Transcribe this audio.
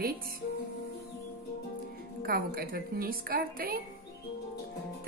გავუკეთოთ ნისკარტი.